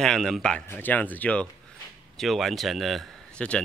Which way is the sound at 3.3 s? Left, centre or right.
Centre.